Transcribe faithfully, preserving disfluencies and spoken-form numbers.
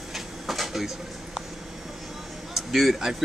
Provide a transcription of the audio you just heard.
Please. Dude, I.